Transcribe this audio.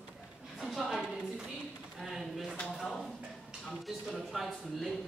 Teacher identity and mental health. I'm just going to try to link